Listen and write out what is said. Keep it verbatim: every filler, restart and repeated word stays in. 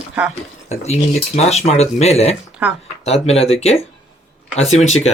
ಹಾ. ಅದು ಹಿಂಗೆ ಸ್ಮ್ಯಾಶ್ ಮಾಡಿದ್ಮೇಲೆ ಹಾ. ಅದಾದ್ಮೇಲೆ ಅದಕ್ಕೆ ಹಸಿಮೆಣ್ಸಿಕಾಯಿ.